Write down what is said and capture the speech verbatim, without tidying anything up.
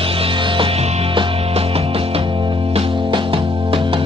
(no speech)